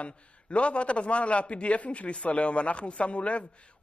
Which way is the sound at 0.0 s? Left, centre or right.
Left.